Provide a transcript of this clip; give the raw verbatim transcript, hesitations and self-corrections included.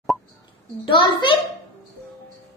Dolphin.